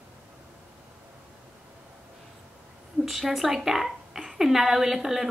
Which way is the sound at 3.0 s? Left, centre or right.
Centre.